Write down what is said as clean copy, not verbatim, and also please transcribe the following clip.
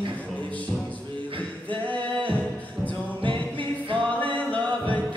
If she's really there, don't make me fall in love again.